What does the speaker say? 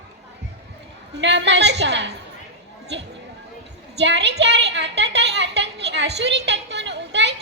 નમસ્કાર. જ્યારે જ્યારે આતતાઈ આતંકી આસુરી તત્વોનો ઉદય.